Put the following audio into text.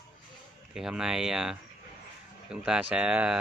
Thì hôm nay chúng ta sẽ